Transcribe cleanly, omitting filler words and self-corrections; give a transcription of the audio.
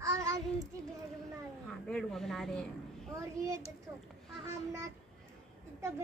और आज भेड़ बना रहे हैं। हाँ, भेड़ुआ बना रहे हैं। और ये देखो हम ना।